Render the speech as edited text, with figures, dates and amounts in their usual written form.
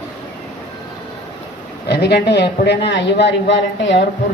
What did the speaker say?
ఎందుకంటే ఎప్పుడైనా అయ్యవారు ఇవ్వాలంటే ఎవరు